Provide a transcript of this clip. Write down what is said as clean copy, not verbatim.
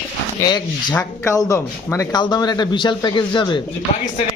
এক ঝাঁক কালদম, মানে কালদমের একটা বিশাল প্যাকেজ যাবে। পাকিস্তানি।